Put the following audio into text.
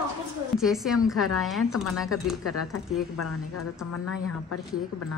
जैसे हम घर आए हैं, तमन्ना का दिल कर रहा था केक बनाने का, तो तमन्ना यहाँ पर केक बना।